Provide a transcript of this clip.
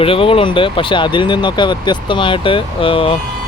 പിഴവുകളുണ്ട്. പക്ഷേ അതിൽ നിന്നൊക്കെ വ്യത്യസ്തമായിട്ട്.